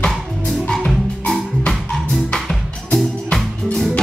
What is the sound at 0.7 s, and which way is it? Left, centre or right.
Music, centre.